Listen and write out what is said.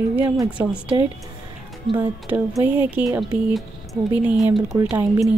Maybe I'm exhausted, but वही है कि अभी वो भी नहीं है, बिल्कुल टाइम भी नहीं।